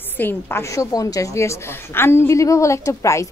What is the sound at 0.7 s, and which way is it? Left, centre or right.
Speech, left.